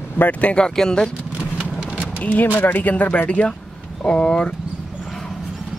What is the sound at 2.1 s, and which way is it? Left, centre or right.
Speech, left.